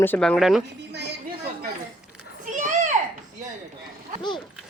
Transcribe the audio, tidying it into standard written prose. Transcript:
છે બાંગડાનું.